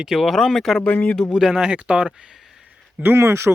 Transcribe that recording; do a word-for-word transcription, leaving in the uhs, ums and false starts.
Кілограми карбаміду буде на гектар. Думаю, що